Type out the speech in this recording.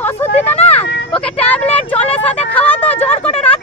ওষুধ দিত না, ওকে ট্যাবলেট জলের সাথে খাওয়াতো জোর করে রাত।